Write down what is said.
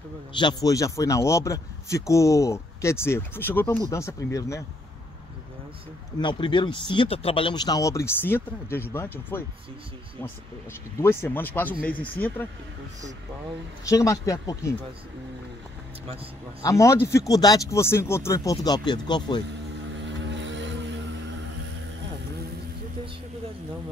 Já foi na obra, ficou, quer dizer, chegou para mudança primeiro, né? Mudança. Não, primeiro em Sintra, trabalhamos na obra em Sintra, de ajudante, não foi? Sim. Acho que 2 semanas, quase um mês em Sintra. Depois foi Paulo. Chega mais perto um pouquinho. A maior dificuldade que você encontrou em Portugal, Pedro, qual foi? Ah, não tem dificuldade não.